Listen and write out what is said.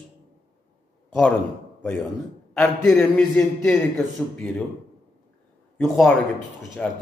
Qorin poyoni, arteriya mezenterika superior, yuqoriga tutqich.